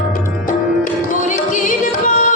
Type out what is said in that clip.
گر کرپا۔